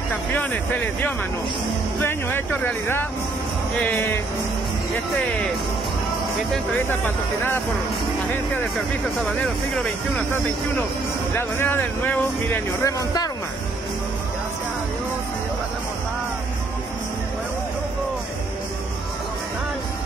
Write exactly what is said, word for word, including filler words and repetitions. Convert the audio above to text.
Campeones, se les dio, mano. Sueño hecho realidad. Eh, este, esta entrevista patrocinada por Agencia de Servicios Aduaneros Siglo veintiuno, S A T veintiuno, la aduanera del nuevo milenio. Remontaron, man. Gracias a Dios se dio la remontada. Fue un triunfo fenomenal.